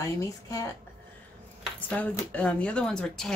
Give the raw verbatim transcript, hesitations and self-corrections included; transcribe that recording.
Siamese cat. So I would, um, the other ones were